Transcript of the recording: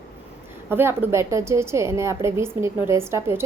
હવે આપણું બેટર જે છે એને આપણે 20 મિનિટનો રેસ્ટ આપ્યો છે.